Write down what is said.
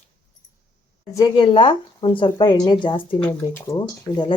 ಸಜ್ಜೆಗೆಲ್ಲ ಒಂದು ಸ್ವಲ್ಪ ಎಣ್ಣೆ ಜಾಸ್ತಿನೇ ಬೇಕು. ಇದೆಲ್ಲ.